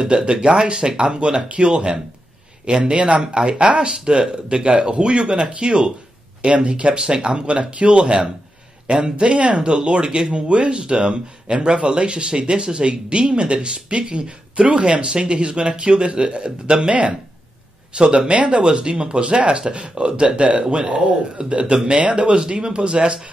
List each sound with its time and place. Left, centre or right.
0.0 s speech: right
6.9 s speech: right
15.0 s speech: right
15.3 s speech: right
17.9 s speech: right